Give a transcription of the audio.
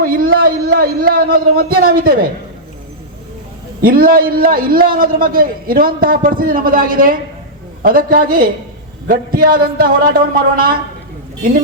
ಇಲ್ಲ ಇಲ್ಲ ಇಲ್ಲ ಅನ್ನೋದ್ರ ಮಧ್ಯೆ ನಾವಿದ್ದೇವೆ. ಇಲ್ಲ ಇಲ್ಲ ಇಲ್ಲ ಅನ್ನೋದ್ರ ಬಗ್ಗೆ ಇರುವಂತಹ ಪರಿಸ್ಥಿತಿ ನಮ್ಮದಾಗಿದೆ. ಅದಕ್ಕಾಗಿ ಗಟ್ಟಿಯಾದಂತಹ ಹೋರಾಟವನ್ನು ಮಾಡೋಣ. ಇನ್ನು.